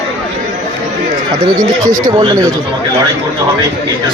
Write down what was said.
সাদেকের কিন্তু চেস্টে বলটা লেগেছে। তোমাকে লড়াই করতে হবে।